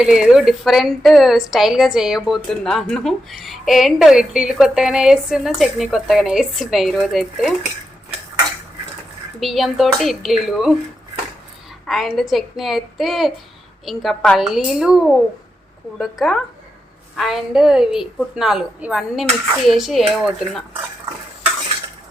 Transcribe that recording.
లేదు, డిఫరెంట్ స్టైల్గా చేయబోతున్నాను. ఏంటో ఇడ్లీలు కొత్తగానే చేస్తున్నా, చట్నీ కొత్తగానే చేస్తున్నా. ఈరోజైతే బియ్యంతో ఇడ్లీలు అండ్ చట్నీ అయితే ఇంకా పల్లీలు, కుడక అండ్ ఇవి పుట్నాలు, ఇవన్నీ మిక్సీ చేసి చేయబోతున్నా.